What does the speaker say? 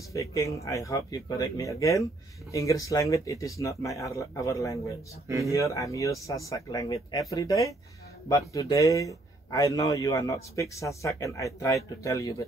Speaking, I hope you correct me again. English language, it is not our language. Here I'm use Sasak language every day, but today I know you are not speak Sasak and I try to tell you.